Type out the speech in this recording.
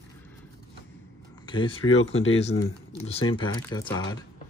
Okay, 3 Oakland A's in the same pack. That's odd.